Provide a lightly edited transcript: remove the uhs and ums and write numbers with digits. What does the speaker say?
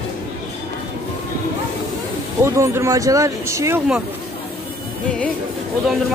O dondurmacılar şey yok mu? Ne? O dondurma.